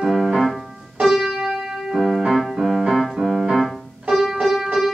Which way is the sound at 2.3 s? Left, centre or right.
Centre.